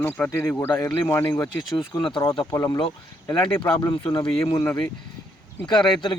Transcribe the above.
ప్రతిదీ కూడా early morning వచ్చి చూసుకున్న తర్వాత పొలంలో ఎలాంటి ప్రాబ్లమ్స్ ఉన్నవి, ఏమున్నవి, ఇంకా రైతులకు.